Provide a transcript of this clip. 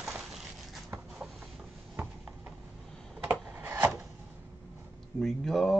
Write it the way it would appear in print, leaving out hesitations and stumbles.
We go.